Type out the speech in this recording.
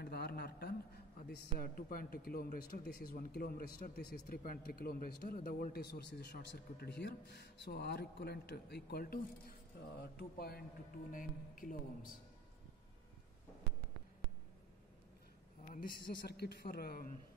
The R Norton. This is 2.2 kilo ohm resistor, this is 1 kilo ohm resistor, this is 3.3 kilo ohm resistor. The voltage source is short circuited here. So R equivalent equal to 2.29 kilo ohms. This is a circuit for